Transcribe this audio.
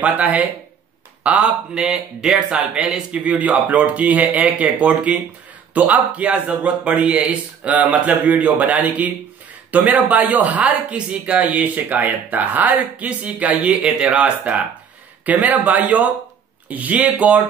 पता है आपने 1.5 साल पहले इसकी वीडियो अपलोड की है एक एक कोड की, तो अब क्या जरूरत पड़ी है इस मतलब वीडियो बनाने की। तो मेरा भाइयों, हर किसी का ये शिकायत था, हर किसी का ये एतराज था कि मेरा भाइयों ये कोड।